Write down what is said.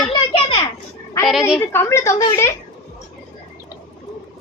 வைக்காத. பிறகு? இது கம்பள தொங்க விடு.